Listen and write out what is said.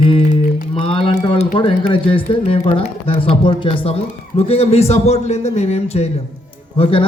మా లాంటి వాళ్ళు కూడా ఎంకరేజ్ చేస్తే మేము కూడా దాన్ని సపోర్ట్ చేస్తాము. ముఖ్యంగా మీ సపోర్ట్ లేనిదే మేమేం చేయలేము. ఓకేనా?